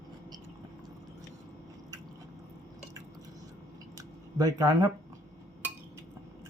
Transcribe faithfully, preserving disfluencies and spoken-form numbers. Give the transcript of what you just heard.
ได้การครับ